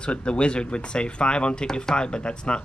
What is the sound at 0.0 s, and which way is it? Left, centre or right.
Speech, left.